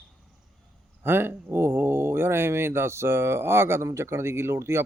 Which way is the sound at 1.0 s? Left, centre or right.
Right.